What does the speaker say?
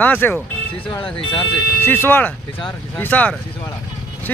कहाँ से हो? सिसवाड़ा से, हिसार से। सिसवाड़ा? हिसार। हिसार। सिसवाड़ा।